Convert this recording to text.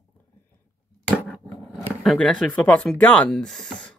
And we can actually flip out some guns.